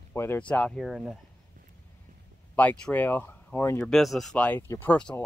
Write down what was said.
Whether it's out here in the bike trail or in your business life, your personal